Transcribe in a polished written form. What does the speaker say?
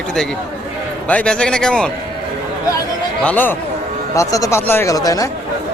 একটু দেখি ভাই, বেচা কিনা কেমন? ভালো? বাচ্চা তো পাতলা হয়ে গেল, তাই না?